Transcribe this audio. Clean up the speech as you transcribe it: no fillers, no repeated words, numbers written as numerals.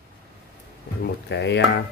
Một cái.